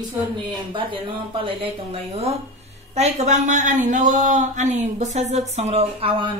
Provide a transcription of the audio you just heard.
Ishwar ni birthday no palailai tonglaio. Tai kwbangma ani nogo ani bwsajwk songrok awan.